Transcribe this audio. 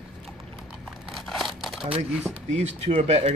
I think these two are